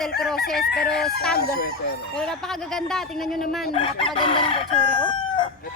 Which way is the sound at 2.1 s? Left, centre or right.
Centre.